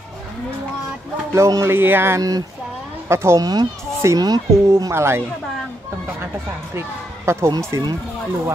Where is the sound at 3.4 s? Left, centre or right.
Right.